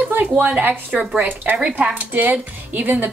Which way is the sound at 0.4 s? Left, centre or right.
Right.